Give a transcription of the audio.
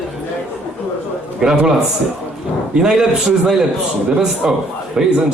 Gratulacje. I najlepszy z najlepszych, the best of, ladies and